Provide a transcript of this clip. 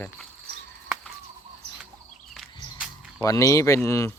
วันนี้เป็น